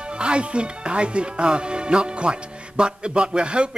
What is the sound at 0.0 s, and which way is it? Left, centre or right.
Speech, right.